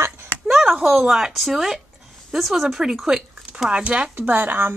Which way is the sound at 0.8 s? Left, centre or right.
Centre.